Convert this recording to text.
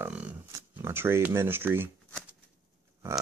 My trade ministry.